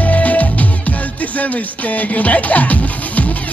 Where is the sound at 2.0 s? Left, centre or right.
Left.